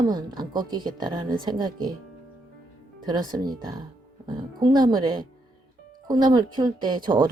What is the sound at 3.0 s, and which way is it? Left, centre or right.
A woman's voice, centre.